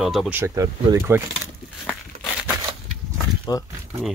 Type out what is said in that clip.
I'll double check that really quick.